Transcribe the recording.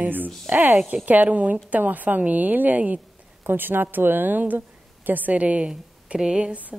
Quero muito ter uma família e continuar atuando, que a Serê cresça.